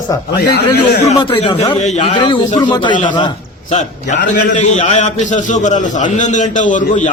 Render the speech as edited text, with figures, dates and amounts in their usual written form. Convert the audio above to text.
ಅಂದ್ರೆ ಇದರಲ್ಲಿ ಒಬ್ರು ಮಾತ್ರ ಇದ್ದಾರೆ ಸರ್? ಇದರಲ್ಲಿ ಒಬ್ರು ಮಾತ್ರ ಇದ್ದಾರಾ? ಸರ್, 10 ಗಂಟೆಗೆ ಯಾವ ಆಫೀಸರ್ಸು ಬರಲ್ಲ ಸರ್. 11 ಗಂಟೆವರೆಗೂ.